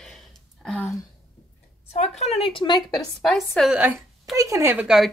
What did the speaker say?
So I kind of need to make a bit of space so that they can have a go